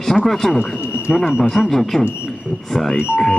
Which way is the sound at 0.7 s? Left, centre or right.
Right.